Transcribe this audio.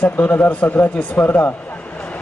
2017ची स्पर्धा.